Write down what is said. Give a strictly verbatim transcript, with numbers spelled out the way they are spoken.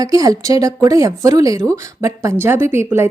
Help చేయడానికి కూడా ఎవ్వరూ లేరు. బట్ పంజాబీ పీపుల్ అయితే.